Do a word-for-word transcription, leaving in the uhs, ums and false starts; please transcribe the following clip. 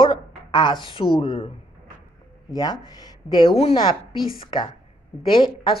Azul, ¿ya? De una pizca de azul.